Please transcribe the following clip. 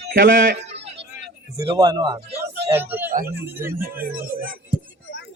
খেলায় 0.1।